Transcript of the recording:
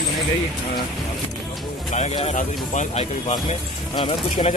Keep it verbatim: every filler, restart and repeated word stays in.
बनाई गई, लाया गया है राजधानी भोपाल आयकर विभाग में। मैम कुछ कहना।